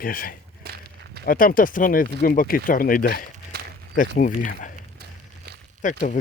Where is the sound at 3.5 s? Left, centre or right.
Right.